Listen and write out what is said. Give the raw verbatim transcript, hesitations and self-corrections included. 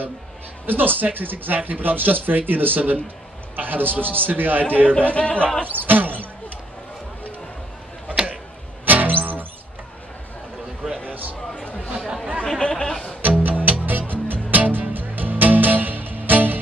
Um, it's not sexist exactly, but I was just very innocent and I had a sort of silly idea about it. Right. Okay. I'm going to regret this.